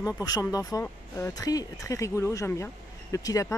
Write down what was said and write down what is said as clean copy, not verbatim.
Pour chambre d'enfant, très très rigolo, j'aime bien. Le petit lapin.